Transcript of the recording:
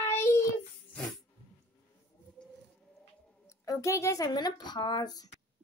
Okay, guys, I'm gonna pause.